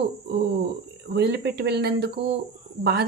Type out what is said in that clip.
వదిలిపెట్టి వెళ్ళినందుకు బాధ.